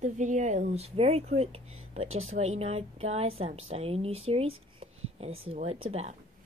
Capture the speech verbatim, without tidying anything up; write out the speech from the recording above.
The video, it was very quick, but just to let you know guys, I'm starting a new series, and this is what it's about.